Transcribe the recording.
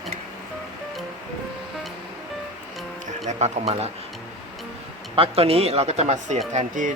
ได้ปลั๊กออกมาแล้ว ปลั๊กตัวนี้เราก็จะมาเสียบแทนที่